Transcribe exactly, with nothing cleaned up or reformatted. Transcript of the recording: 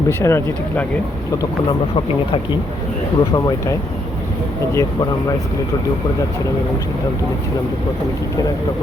বেশ এনার্জেটিক লাগে যতক্ষণ আমরা শপিংয়ে থাকি পুরো সময়টায়। এই যে এরপর আমরা এসকেলেটর দিয়ে উপরে যাচ্ছিলাম এবং সিদ্ধান্ত নিচ্ছিলাম যে প্রথমে কি কেনাকাটা।